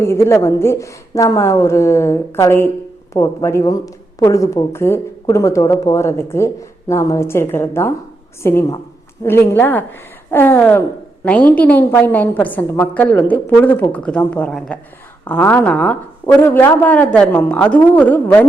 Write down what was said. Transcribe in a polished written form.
இதில் வந்து நாம் ஒரு கலை வடிவம், பொழுதுபோக்கு, குடும்பத்தோடு போகிறதுக்கு நாம் வச்சுருக்கிறது தான் சினிமா இல்லைங்களா? 99.9% மக்கள் வந்து பொழுதுபோக்குக்கு தான் போகிறாங்க. ஆனால் ஒரு வியாபார தர்மம், அதுவும் ஒரு.